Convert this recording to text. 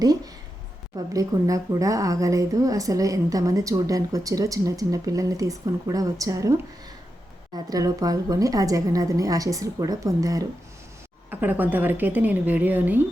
Public ఉన్నా కూడా ఆగలేదు. అసలు ఎంతమంది చూడడానికి వచ్చారో, చిన్న చిన్న పిల్లల్ని తీసుకొని కూడా వచ్చారు. యాత్రలో పాల్గొని ఆ జగన్నాథుని ఆశీస్సులు కూడా పొందారు. అక్కడ కొంతవరకు అయితే నేను వీడియోని.